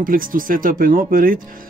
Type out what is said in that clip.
Complex to set up and operate.